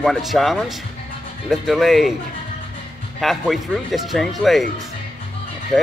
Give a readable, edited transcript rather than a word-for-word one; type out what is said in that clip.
Want a challenge? Lift the leg. Halfway through, just change legs. Okay.